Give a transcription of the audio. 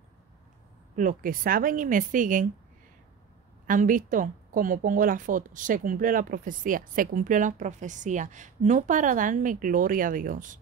Los que saben y me siguen han visto cómo pongo la foto. Se cumplió la profecía, se cumplió la profecía. No para darme gloria a Dios.